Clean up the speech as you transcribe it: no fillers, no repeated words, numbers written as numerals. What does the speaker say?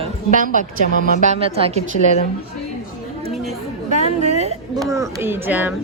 Ben bakacağım ama ben ve takipçilerim. Ben de bunu yiyeceğim.